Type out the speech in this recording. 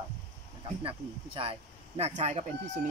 นะครับนาคผู้หญิงผู้ชาย นาคชายก็เป็นภิกษุณี